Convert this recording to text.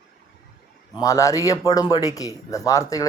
உம்மால் அறியப்படும்படிக்கு இந்த வார்த்தைகளை.